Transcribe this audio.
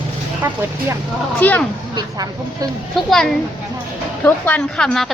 ป้าเปิดเที่ยง เที่ยง ปิด3 ทุ่มครึ่ง ทุกวัน ทุกวันค่ะมากัน